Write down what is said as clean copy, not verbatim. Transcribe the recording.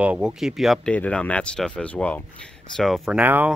We'll keep you updated on that stuff as well. So for now,